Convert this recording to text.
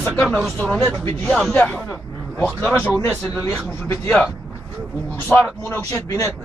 سكرنا restaurant ات ال BTA نتاعهم وقت اللي رجعوا الناس اللي يخدموا في ال BTA وصارت مناوشات بيناتنا.